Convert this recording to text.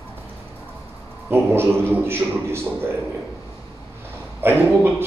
Ну, можно выдумать еще другие слагаемые. Они могут